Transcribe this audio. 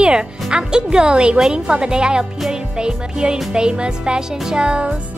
I'm eagerly waiting for the day I appear in famous fashion shows.